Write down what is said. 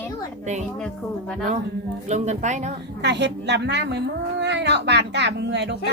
แต่ง เนื้อคู่กัน เนาะ เนาะ ลงกันไปเนาะ ถ้าเฮ็ดลำหน้าเมื่อยๆเนาะบานก้าเมื่อยๆลงก